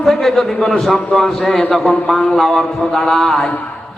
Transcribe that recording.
থেকে যদি কোনো শব্দ আসে তখন বাংলা অর্থ দাঁড়ায়।